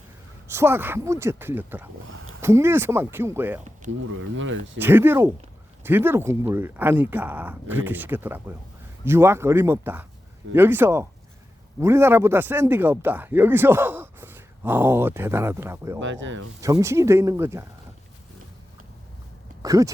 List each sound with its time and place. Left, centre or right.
0.4 s speech: centre
4.0 s speech: right
4.8 s speech: centre
16.0 s speech: right
16.6 s speech: centre
19.6 s speech: centre